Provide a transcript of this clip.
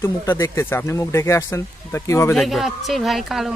একটু মুখটা দেখতে চাই, আপনি মুখ ঢেকে আসছেন, তা কিভাবে দেখবেন? ভাই কালো।